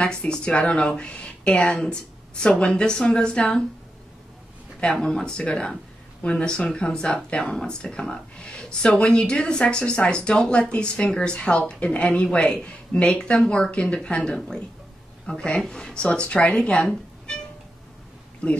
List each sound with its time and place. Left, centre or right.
0.0 s speech: centre
4.9 s speech: centre